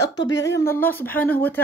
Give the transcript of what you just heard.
الطبيعية من الله سبحانه وتعالى.